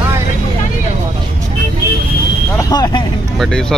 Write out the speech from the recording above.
But ಈ ಸಲ.